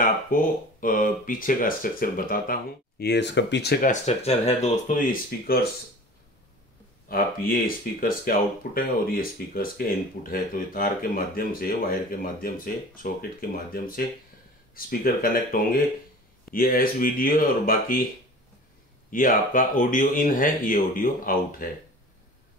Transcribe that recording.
आपको पीछे का स्ट्रक्चर बताता हूँ। ये इसका पीछे का स्ट्रक्चर है दोस्तों। ये स्पीकर्स, आप ये स्पीकर्स के आउटपुट है और ये स्पीकर्स के इनपुट है। तो ये तार के माध्यम से, वायर के माध्यम से, सॉकेट के माध्यम से स्पीकर कनेक्ट होंगे। ये एस वीडियो और बाकी ये आपका ऑडियो इन है, ये ऑडियो आउट है।